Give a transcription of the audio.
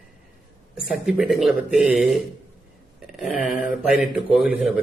சக்தி பீடங்களை பற்றி 18 கோவில்களை பற்றி.